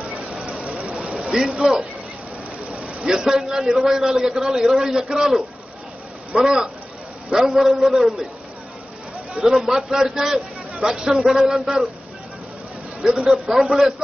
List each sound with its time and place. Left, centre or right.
0.3 s a sound: right
1.0 s a sound: centre
1.5 s a man's voice: centre
3.0 s a man's voice: centre
6.3 s a man's voice: centre
9.6 s a man's voice: centre
13.1 s a man's voice: centre